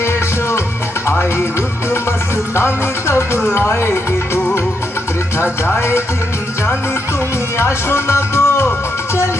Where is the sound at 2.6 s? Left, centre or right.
Left.